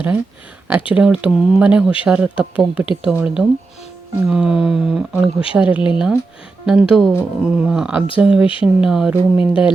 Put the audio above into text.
Actually ಅವಳು ತುಂಬಾ ಹುಷಾರು ತಪ್ಪೋಗ್ಬಿಟ್ಟಿತ್ತು ಅವಳದು. ಅವಳಿಗೆ ಹುಷಾರಿರಲಿಲ್ಲ. ನಂದು ಅಬ್ಸರ್ವೇಷನ್ ರೂಮಿಂದ.